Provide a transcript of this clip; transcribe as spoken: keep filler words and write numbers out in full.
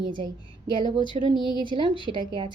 যাই। গেল বছরও নিয়ে গেছিলাম, সেটাকে আজ।